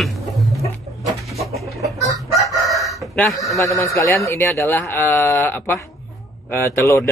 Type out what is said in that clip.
Nah, teman-teman sekalian, ini adalah telur.